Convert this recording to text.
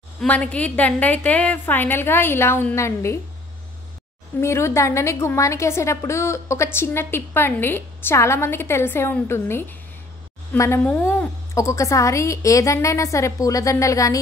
మనకి దండ అయితే ఫైనల్గా ఇలా ఉందండి. మీరు దండని గుమ్మానికి వేసేటప్పుడు ఒక చిన్న టిప్ అండి, చాలామందికి తెలిసే ఉంటుంది. మనము ఒక్కొక్కసారి ఏ దండైనా సరే పూల దండలు కానీ